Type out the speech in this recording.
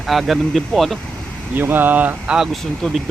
Ganun din po, ano, yung agos ng tubig.